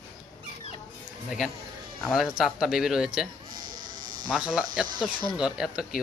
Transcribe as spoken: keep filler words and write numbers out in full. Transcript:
দেখেন আমাদের কাছে চারটা বেবি রয়েছে, মাশাআল্লাহ এত সুন্দর, এত কিউট।